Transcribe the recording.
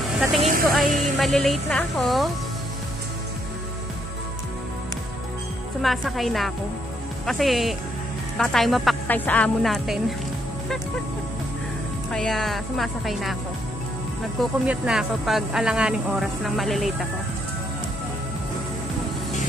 Sa tingin ko ay malilate na ako. Sumasakay na ako. Kasi baka tayo mapaktay sa amo natin. Kaya sumasakay na ako. Nagko-commute na ako pag alanganing oras nang malilate ako.